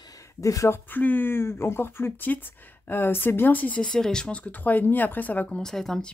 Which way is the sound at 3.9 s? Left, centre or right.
Centre.